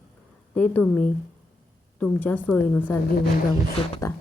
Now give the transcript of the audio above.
ते तुम्ही तुमच्या सोयीनुसार घेऊन जाऊ शकता.